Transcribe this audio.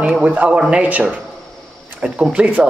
With our nature. It completes